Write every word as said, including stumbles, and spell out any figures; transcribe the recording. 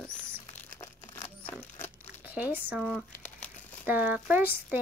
Okay, so the first thing.